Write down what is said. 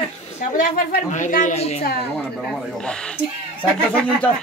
Ci poteva fari fari un canuzza. Sempre sugnu un